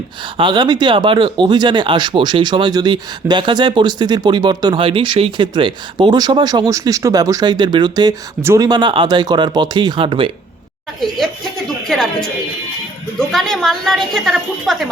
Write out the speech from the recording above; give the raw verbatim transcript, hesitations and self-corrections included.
আগামীতে আবার অভিযানে আসব, সেই সময় যদি দেখা যায় পরিস্থিতির পরিবর্তন হয়নি, সেই ক্ষেত্রে পৌরসভা সংশ্লিষ্ট ব্যবসায়ীদের বিরুদ্ধে জরিমানা আদায় করার পথেই হাঁটবে। এর থেকে দুঃখের আর কিছু নেই। দোকানে মাল না রেখে তারা ফুটপাতে।